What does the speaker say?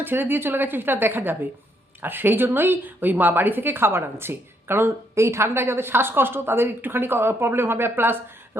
ছেড়ে দিয়ে চলে গেছে সেটা দেখা যাবে। আর সেই জন্যই ওই মা বাড়ি থেকে খাবার আনছে, কারণ এই ঠান্ডায় যাদের শ্বাসকষ্ট তাদের একটুখানি প্রবলেম হবে, প্লাস।